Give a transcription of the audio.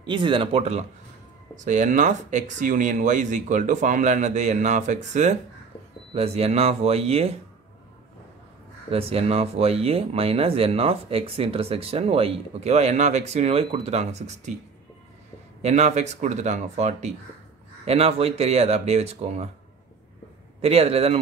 Easy தானே, போட்டுடலாம். So n of X union Y is equal to formula என்னது? N of X plus n of Y plus n of Y minus n of X intersection Y. ஓகேவா? N of X union Y கொடுத்துட்டாங்க 60, என் of X கொடுத்துட்டாங்க 40, என் of Y தெரியாது, அப்படியே வச்சுக்கோங்க. தெரியாதுல தான்.